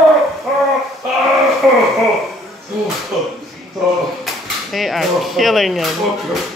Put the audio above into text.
They are killing him.